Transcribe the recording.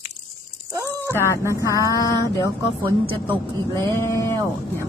อากาศนะคะ เดี๋ยวก็ฝนจะตกอีกแล้วเนี่ย